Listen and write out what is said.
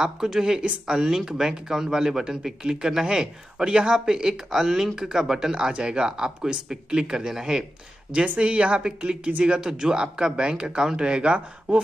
आपको जो है इस unlink bank account वाले बटन पे क्लिक करना है और यहाँ पे एक अनलिंक का बटन आ जाएगा, आपको इस पे क्लिक कर देना है। जैसे ही यहाँ पे क्लिक कीजिएगा तो जो आपका बैंक अकाउंट रहेगा वो